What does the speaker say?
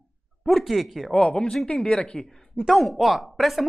Por quê que? Ó, vamos entender aqui. Então, ó, presta